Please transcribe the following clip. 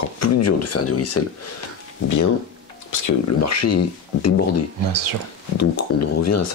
Encore plus dur de faire du resell bien, parce que le marché est débordé. Ouais, c'est sûr. Donc on en revient à ça.